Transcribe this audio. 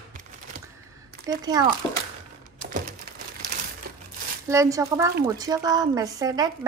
Tiếp theo ạ, lên cho các bác một chiếc Mercedes.